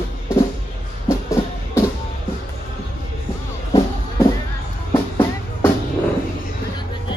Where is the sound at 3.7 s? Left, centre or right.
Centre.